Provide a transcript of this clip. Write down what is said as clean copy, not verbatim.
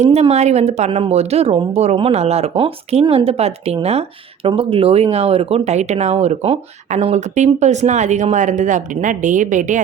இந்த மாதிரி வந்து பண்ணும்போது ரொம்ப ரொம்ப நல்லாயிருக்கும். ஸ்கின் வந்து பார்த்துட்டிங்கன்னா ரொம்ப க்ளோயிங்காகவும் இருக்கும், டைட்டனாகவும் இருக்கும். அண்ட் உங்களுக்கு பிம்பிள்ஸ்லாம் அதிகமாக இருந்தது அப்படின்னா day by day.